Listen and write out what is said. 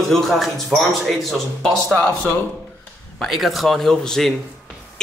Heel graag iets warms eten, zoals een pasta of zo. Maar ik had gewoon heel veel zin.